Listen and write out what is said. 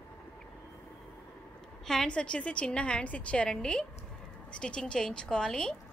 Hands వచ్చేసి చిన్న hands ఇచ్చారండి, స్టిచ్చింగ్ చేయించుకోవాలి.